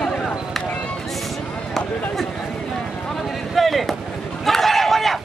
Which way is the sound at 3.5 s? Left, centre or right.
Centre.